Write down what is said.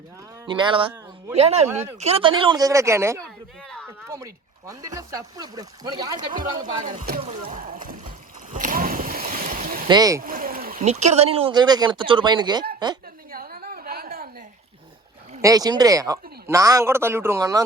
நீ மேல வா. ஏன்னா நிக்கிற தண்ணியில உனக்கு எங்கடா கேனு? வந்துட்டு சப்புனு புடு. உனக்கு யார் கட்டி விடுவாங்க பாக்குறேன். டேய், நிக்கிற தண்ணியில உனக்கு எங்கடா கேனு? தச்சோரு பையனுக்கு. ஆ? ஏய் சின்று, நான் கூட தள்ளி விட்டுருவோங்க அண்ணா.